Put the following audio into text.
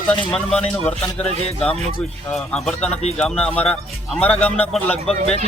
પોતાની મનમાનીનું વર્તન કરે છે. ગામનું કોઈ સાંભળતા નથી. ગામના અમારા ગામના પણ લગભગ 2 થી